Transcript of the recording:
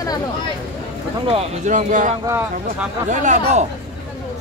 Mathanglo. Mizoram ga. Mizoram ga, Assam ga. Jai la bo.